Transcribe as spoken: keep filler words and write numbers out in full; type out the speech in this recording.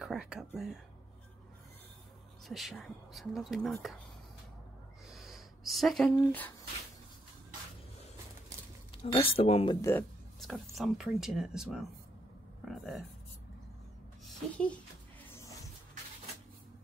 Crack up there. It's a shame. It's a lovely mug. Second. Oh, that's the one with the, it's got a thumbprint in it as well. Right there.